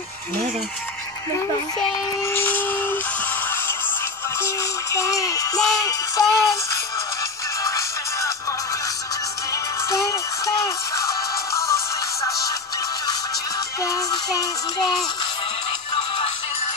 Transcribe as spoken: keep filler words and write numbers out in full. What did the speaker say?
Merhaba. Merhaba.